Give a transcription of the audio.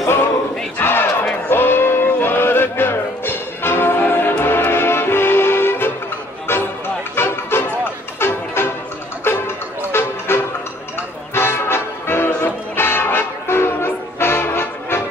Oh, oh, what a girl.